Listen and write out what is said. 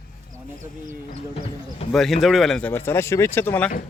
बरं, हिंजवडीवाल्यांचा आहे. बरं, चला, शुभेच्छा तुम्हाला.